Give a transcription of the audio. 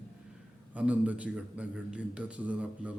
आनंदाची घटना घडली आणि त्याचं जर आपल्याला.